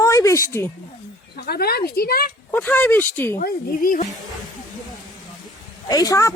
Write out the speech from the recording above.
ওই বৃষ্টি। সকালবেলা বৃষ্টি না? কোথায় বৃষ্টি? এই সব।